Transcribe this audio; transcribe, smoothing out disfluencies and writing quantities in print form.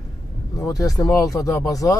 Ну вот я снимал тогда базар.